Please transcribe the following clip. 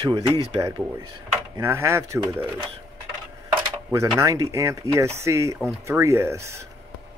Two of these bad boys. And I have two of those. With a 90 amp ESC on 3S.